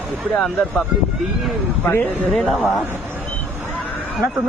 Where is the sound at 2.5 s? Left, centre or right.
Centre.